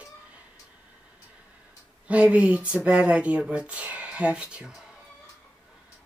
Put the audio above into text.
Maybe it's a bad idea, but have to.